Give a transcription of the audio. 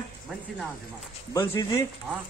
बंसी नाम से हमारा। बंसी जी? हाँ।